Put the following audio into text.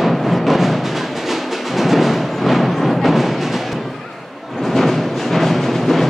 (no speech)